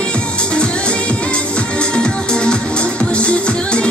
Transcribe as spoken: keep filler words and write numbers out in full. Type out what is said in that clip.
To the edge now. We'll push it to the